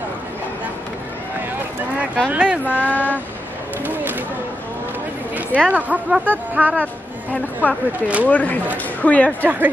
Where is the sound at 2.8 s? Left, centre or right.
Centre.